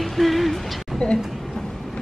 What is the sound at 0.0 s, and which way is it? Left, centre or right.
Music, centre.